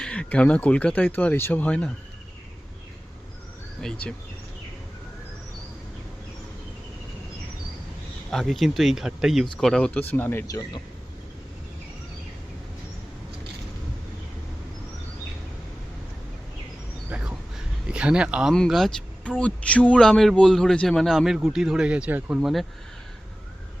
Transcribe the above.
কেননা কলকাতায় তো আর এসব হয় না। এই যে আগে কিন্তু এই ঘাটটা ইউজ করা হতো স্নানের জন্য। দেখো এখানে আম গাছ, প্রচুর আমের বোল ধরেছে, মানে আমের গুটি ধরে গেছে এখন, মানে।